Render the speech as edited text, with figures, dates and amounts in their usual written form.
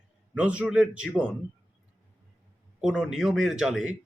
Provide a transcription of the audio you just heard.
নজরুলের জীবন কোনো নিয়মের জালে।